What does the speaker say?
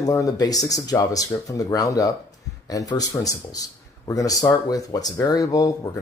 Learn the basics of JavaScript from the ground up and first principles. We're going to start with what's a variable. We're going